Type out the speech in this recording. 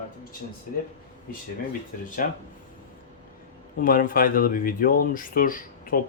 Artık içini silip işlemi bitireceğim. Umarım faydalı bir video olmuştur.